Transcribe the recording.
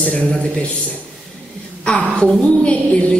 Essere andate perse. A Comune e